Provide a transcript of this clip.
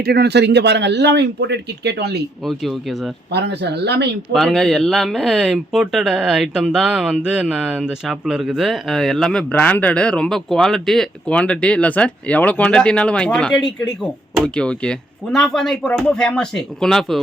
Sir, இங்க பாருங்க, எல்லாமே imported KitKat only. Okay okay sir. பாருங்க சார், எல்லாமே இம்போர்ட்டட். பாருங்க, எல்லாமே இம்போர்ட்டட் ஐட்டம் தான் வந்து நான் இந்த ஷாப்பில் இருக்குது. எல்லாமே பிராண்டடு, ரொம்ப குவாலிட்டி, குவான்டிட்டி இல்லை சார், எவ்வளோ குவான்டிட்டினாலும் வாங்கிக்கலாம். குவான்டிட்டி கிடைக்கும். Okay okay. Kunafa இப்போ ரொம்ப ஃபேமஸ். குனாஃப்.